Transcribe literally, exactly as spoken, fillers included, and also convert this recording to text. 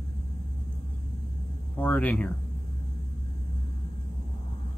Pour it in here.